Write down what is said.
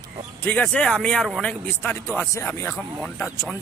ঠিক আছে, আমি আর অনেক বিস্তারিত আছে, আমি এখন মনটা চঞ্চল।